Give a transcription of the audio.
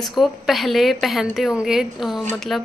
इसको पहले पहनते होंगे, मतलब।